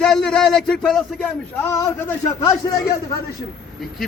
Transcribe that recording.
50 lira elektrik parası gelmiş. Aa arkadaşlar, kaç lira geldi kardeşim?